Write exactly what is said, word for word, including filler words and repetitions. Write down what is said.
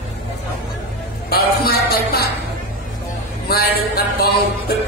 បើខ្មែរបែកបាក់ ខ្មែរនឹងបាត់បង់ទឹក។